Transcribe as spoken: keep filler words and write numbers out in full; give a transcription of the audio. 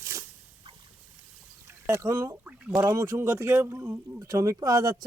এখন বড় মৌসুম গতিকে শ্রমিক পাওয়া যাচ্ছে।